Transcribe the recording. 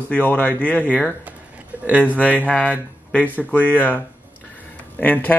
The old idea here is they had basically a antenna.